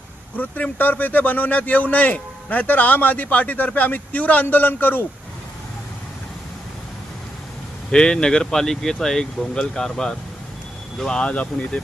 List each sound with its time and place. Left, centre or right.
0.3 s speech: left
7.9 s speech: centre